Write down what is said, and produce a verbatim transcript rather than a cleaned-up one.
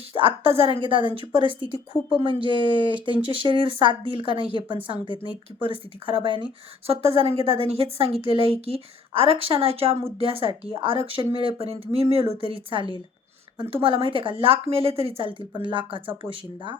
आत्ता जरांगे दादांची परिस्थिती खूप म्हणजे त्यांचे शरीर साथ देईल का नाही हे पण सांगता येत नाही, इतकी परिस्थिती खराब आहे. आणि स्वतः जरांगे दादांनी हेच सांगितलेलं आहे की आरक्षणाच्या मुद्द्यासाठी आरक्षण मिळेपर्यंत मी मेलो तरी चालेल, पण तुम्हाला माहिती आहे का, लाख मेले तरी चालतील पण लाखाचा पोशिंदा.